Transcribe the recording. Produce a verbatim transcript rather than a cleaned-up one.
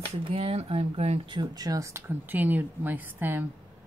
Once again, I'm going to just continue my stem.